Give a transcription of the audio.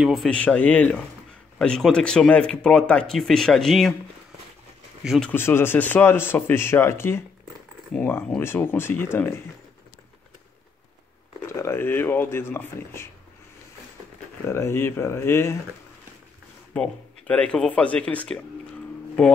Vou fechar ele, ó. Faz de conta que seu Mavic Pro tá aqui fechadinho, junto com os seus acessórios. Só fechar aqui. Vamos lá, vamos ver se eu vou conseguir também. Pera aí, ó o dedo na frente. Pera aí, pera aí. Bom, pera aí que eu vou fazer aquele esquema. Bom,